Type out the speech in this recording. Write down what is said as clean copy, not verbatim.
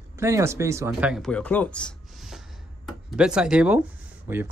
Plenty of space to unpack and put your clothes. Bedside table, where you've